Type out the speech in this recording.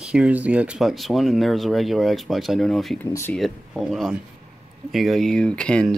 Here's the Xbox One, and there's a regular Xbox. I don't know if you can see it. Hold on. There you go. You can